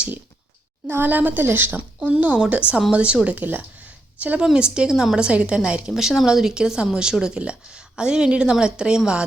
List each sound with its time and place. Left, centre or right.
0.9 s a woman's voice: right
2.0 s speech: right
3.4 s a woman's voice: right
4.2 s speech: right; by 5.2 s centre
5.2 s speech: right